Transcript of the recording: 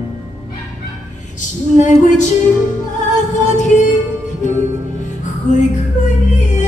心内话一好天气，花开。